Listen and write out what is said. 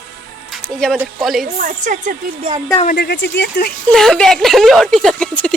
এই যে আমাদের কলেজ। ও আচ্ছা আচ্ছা, তুই ব্যাগটা আমাদের কাছে দিয়ে তুই। না, ব্যাগটা আমি অর্পিতার কাছে।